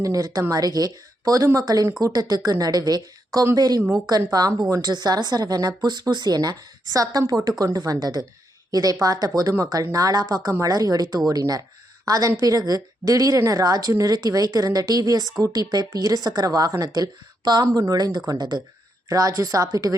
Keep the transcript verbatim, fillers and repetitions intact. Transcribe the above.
நிறுத்தம் அருகே பொதுமக்களின் கூட்டத்துக்கு நடுவே கொம்பேரி மூக்கன் பாம்பு ஒன்று சரசரவென புஸ் புஸ் என சத்தம் போட்டு கொண்டு வந்தது. இதை பார்த்த பொதுமக்கள் நாலா பக்கம் அலறி அடித்து ஓடினர். அதன் பிறகு திடீரென ராஜு நிறுத்தி வைத்திருந்த டிவிஎஸ் ஸ்கூட்டி பெப் இருசக்கர வாகனத்தில் பாம்பு நுழைந்து கொண்டது. ராஜு சாப்பிட்டு.